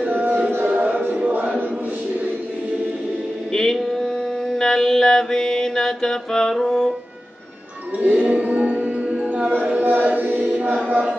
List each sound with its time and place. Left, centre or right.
0.0 s music: right
1.2 s choir: right
3.5 s mantra: centre
8.0 s music: right
9.8 s chant: right
10.0 s chant: right